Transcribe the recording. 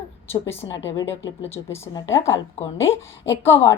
చూపిస్తున్నట్టు, వీడియో క్లిప్లో చూపిస్తున్నట్టుగా కలుపుకోండి. ఎక్కువ వాటర్.